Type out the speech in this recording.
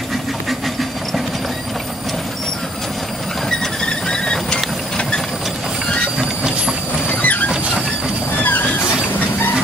(no speech)